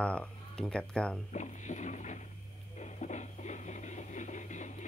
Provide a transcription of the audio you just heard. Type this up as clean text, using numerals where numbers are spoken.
Tingkatkan.